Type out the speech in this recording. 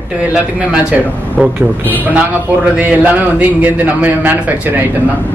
எல்லாத்துக்குமே மேட்ச் ஆகிடும். Okay okay. இப்போ நாங்கள் போடுறது எல்லாமே வந்து இங்கேருந்து நம்ம மேனுஃபேக்சரிங் ஐட்டம் தான்.